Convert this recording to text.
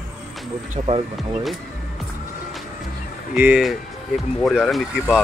बहुत अच्छा पार्क बना हुआ है। ये एक मोड़ जा रहा है नीति बाग।